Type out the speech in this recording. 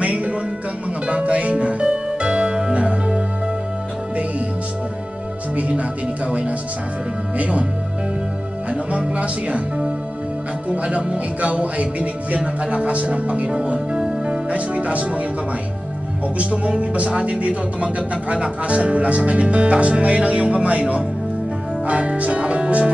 Mayroon kang mga bagay na pains or sabihin natin ikaw ay nasa suffering ngayon. Ano mang klase yan? At kung alam mong ikaw ay binigyan ng kalakasan ng Panginoon, nais ko itaas mo ang iyong kamay. O gusto mong iba sa atin dito tumanggap ng kalakasan mula sa Kanya, taas mo ngayon ang iyong kamay, no? At salamat po sa